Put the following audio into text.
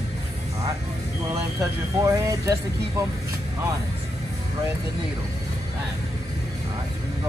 All right. You want to let him touch your forehead just to keep him honest. Thread the needle. Bang. All right, so we're gonna go.